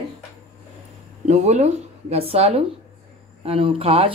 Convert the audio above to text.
నువ్వులు, గసాలు, కాజు.